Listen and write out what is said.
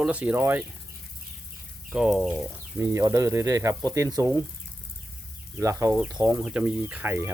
ละ400ก็มีออเดอร์เรื่อยๆครับ โปรตีนสูง เวลาเขาท้องเขาจะมีไข่ครับ